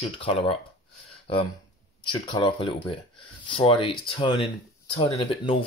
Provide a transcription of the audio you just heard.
Should colour up. Should colour up a little bit. Friday, it's turning a bit north.